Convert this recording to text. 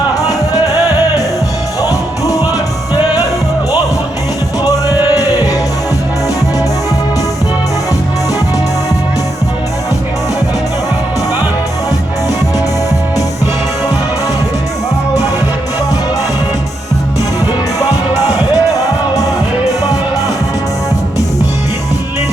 বন্ধু আসছে বহুদিন পরে।